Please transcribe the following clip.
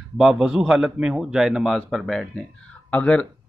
बावज़ू हालत में हो, जाए नमाज पर बैठ जाएँ। अगर।